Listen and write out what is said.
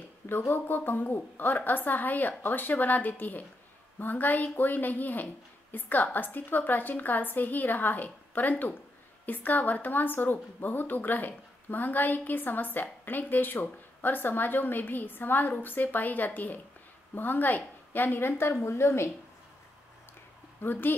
लोगों को पंगु और असहाय अवश्य बना देती है। महंगाई कोई नहीं है, इसका अस्तित्व प्राचीन काल से ही रहा है, परंतु इसका वर्तमान स्वरूप बहुत उग्र है। महंगाई की समस्या अनेक देशों और समाजों में भी समान रूप से पाई जाती है। महंगाई या निरंतर मूल्यों में वृद्धि।